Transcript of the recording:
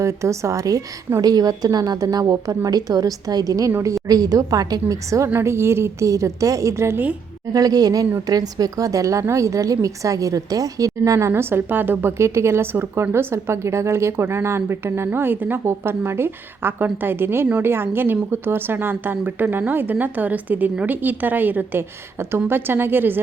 ಹೋಯ್ತು, ಸಾರಿ. ನೋಡಿ, ಇವತ್ತು ನಾನು ಅದನ್ನು ಓಪನ್ ಮಾಡಿ ತೋರಿಸ್ತಾ ಇದ್ದೀನಿ. ನೋಡಿ, ಇದು ಪಾಟಿಂಗ್ ಮಿಕ್ಸು. ನೋಡಿ, ಈ ರೀತಿ ಇರುತ್ತೆ. ಇದರಲ್ಲಿ ಗಿಡಗಳಿಗೆ ಏನೇನು ನ್ಯೂಟ್ರಿಯೆಂಟ್ಸ್ ಬೇಕೋ ಅದೆಲ್ಲನೂ ಇದರಲ್ಲಿ ಮಿಕ್ಸ್ ಆಗಿರುತ್ತೆ. ಇದನ್ನು ನಾನು ಸ್ವಲ್ಪ ಅದು ಬಕೆಟಿಗೆಲ್ಲ ಸುರ್ಕೊಂಡು ಸ್ವಲ್ಪ ಗಿಡಗಳಿಗೆ ಕೊಡೋಣ ಅಂದ್ಬಿಟ್ಟು ನಾನು ಇದನ್ನು ಓಪನ್ ಮಾಡಿ ಹಾಕೊತಾ ಇದ್ದೀನಿ. ನೋಡಿ, ಹಾಗೆ ನಿಮಗೂ ತೋರಿಸೋಣ ಅಂತ ಅಂದ್ಬಿಟ್ಟು ನಾನು ಇದನ್ನು ತೋರಿಸ್ತಿದ್ದೀನಿ. ನೋಡಿ, ಈ ಥರ ಇರುತ್ತೆ. ತುಂಬ ಚೆನ್ನಾಗಿ ರಿಸಲ್ಟ್.